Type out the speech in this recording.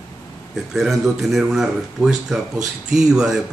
Esperando tener una respuesta positiva de